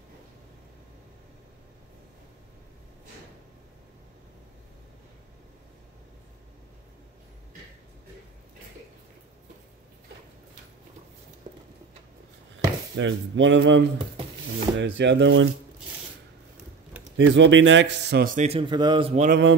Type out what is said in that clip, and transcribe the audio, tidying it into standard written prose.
There's one of them, and then there's the other one. These will be next, so stay tuned for those. One of them.